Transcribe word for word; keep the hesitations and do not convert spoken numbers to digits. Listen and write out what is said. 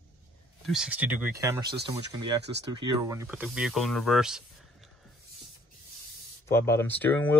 three sixty degree camera system, which can be accessed through here or when you put the vehicle in reverse. Flat bottom steering wheel.